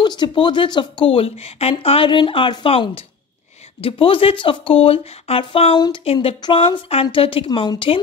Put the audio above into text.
Huge deposits of coal and iron are found. Deposits of coal are found in the Transantarctic Mountains.